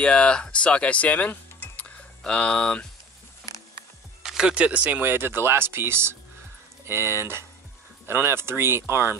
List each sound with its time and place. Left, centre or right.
0.0 s speech: centre
4.2 s speech: centre; by 9.2 s right